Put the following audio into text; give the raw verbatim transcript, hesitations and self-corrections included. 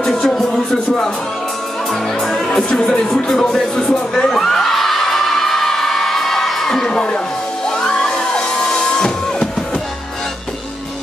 Question pour vous ce soir. Est-ce que vous allez foutre le bordel ce soir, Rennes? Tous les bras en l'air.